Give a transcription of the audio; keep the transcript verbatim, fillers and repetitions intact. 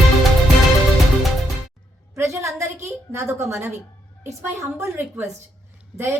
ప్రజలందరికీ నాదొక మనవి. It's my humble request. దయ.